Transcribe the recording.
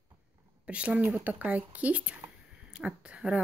Пришла мне вот такая кисть от Royal.